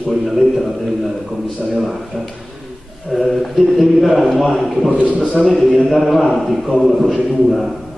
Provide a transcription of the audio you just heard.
Poi la lettera del commissario Lacca, deliberammo anche proprio espressamente di andare avanti con la procedura.